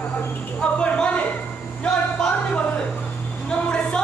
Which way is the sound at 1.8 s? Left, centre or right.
Centre.